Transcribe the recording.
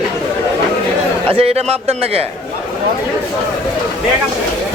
আচ্ছা, এটা মাপ দেন না কে?